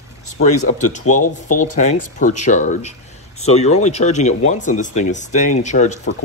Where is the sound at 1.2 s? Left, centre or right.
Left.